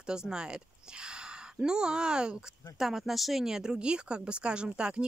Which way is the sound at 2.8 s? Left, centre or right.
Centre.